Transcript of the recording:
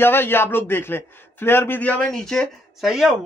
हुआ है, ये आप लोग देख लें, फ्लेयर भी दिया हुआ है नीचे, सही है।